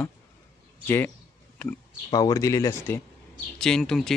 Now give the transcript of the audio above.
जे power दिलेले असते. Chain तुमची.